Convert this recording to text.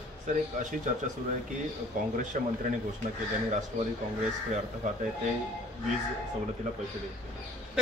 Sir, एक अशी चर्चा सुरू आहे की काँग्रेसच्या मंत्र्यांनी घोषणा केली आणि राष्ट्रवादी काँग्रेसकडे अर्थ खातं आहे, ते वीज सवलतीला पैसे देत.